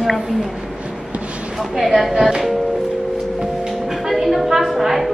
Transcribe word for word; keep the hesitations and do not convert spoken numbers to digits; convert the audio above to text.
Your opinion. Okay, that that in the past, right?